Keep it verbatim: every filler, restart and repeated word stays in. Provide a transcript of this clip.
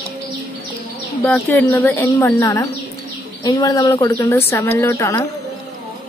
ബാക്കി വരുന്നത് N one ആണ്. എൻ വൺ നമ്മൾ കൊടുക്കേണ്ടത് സെവനിലോട്ടാണ്.